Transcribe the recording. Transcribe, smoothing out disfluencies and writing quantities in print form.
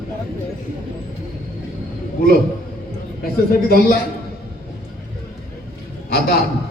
बोल, कशासाठी थांबला आता?